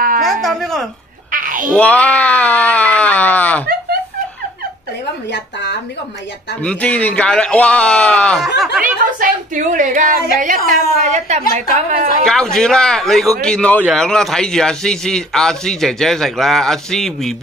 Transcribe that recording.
一啖呢個。哇！你話唔係一啖，呢個唔係一啖。唔知點解咧？哇！呢個聲屌嚟㗎，唔係一啖啊，一啖唔係咁啊。交住啦，你個見我樣啦，睇住阿思思阿思姐姐食啦，阿思 BB。